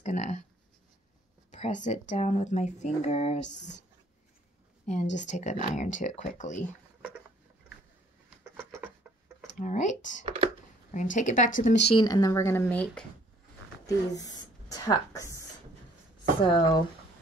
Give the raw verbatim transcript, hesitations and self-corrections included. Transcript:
Gonna press it down with my fingers and just take an iron to it quickly. All right, we're gonna take it back to the machine and then we're gonna make these tucks. So.